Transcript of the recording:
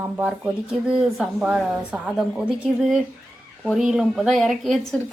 சாம்பார் கொதிக்குது, சாம்பார் சாதம் கொதிக்குது, பொரியலும் இப்போ தான் இறக்கி வச்சுருக்கேன்.